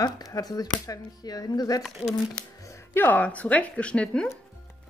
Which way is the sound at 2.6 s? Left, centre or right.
Left.